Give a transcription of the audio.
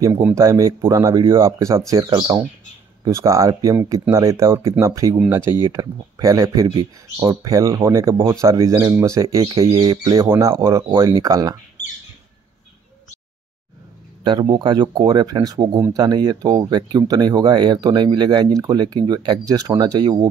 घूमता है। मैं एक पुराना वीडियो आपके साथ शेयर करता हूँ कि उसका RPM कितना रहता है और कितना फ्री घूमना चाहिए। टर्बो फेल है फिर भी, और फेल होने के बहुत सारे रीज़न है, उनमें से एक है ये प्ले होना और ऑयल निकालना। टर्बो का जो कोर है फ्रेंड्स वो घूमता नहीं है, तो वैक्यूम तो नहीं होगा, एयर तो नहीं मिलेगा इंजन को, लेकिन जो एडजस्ट होना चाहिए वो।